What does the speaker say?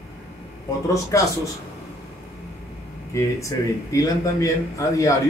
Otros casos que se ventilan también a diario.